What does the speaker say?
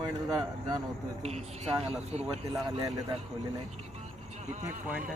Point जाणवतोय तो चांगला सुरुवातीला आले आले दाखवलेला आहे. इथे एक पॉईंट आहे.